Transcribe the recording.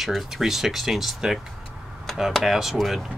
3/16 thick basswood.